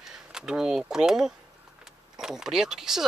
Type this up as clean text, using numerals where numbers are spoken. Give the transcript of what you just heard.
Do cromo com preto. O que vocês